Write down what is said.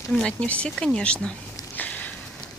Вспоминать не все, конечно.